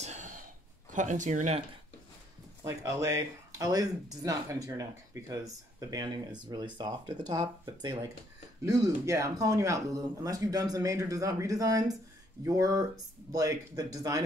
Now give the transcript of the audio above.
Cut into your neck like LA. LA does not cut into your neck because the banding is really soft at the top, but say like Lulu, yeah, I'm calling you out, Lulu. Unless you've done some major design redesigns, your like the design.